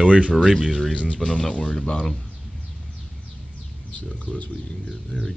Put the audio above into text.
Away for rabies reasons, but I'm not worried about him. Let's see how close we can get. There he